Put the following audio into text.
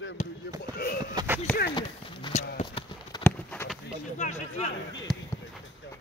Землю ебать. Включай! Не знаешь, что делать.